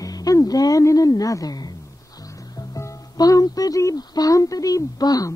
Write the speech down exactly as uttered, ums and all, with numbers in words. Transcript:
and then in another. Bumpity, bumpity, bump.